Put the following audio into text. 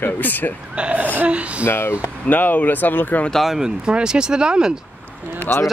No, no, let's have a look around the Diamond. All right, let's go to the Diamond. Yeah.